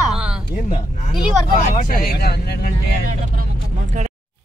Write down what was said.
ಇಲ್ಲಿ ಹೊರ್ಗಡೆ. 12 ಗಂಟೆ.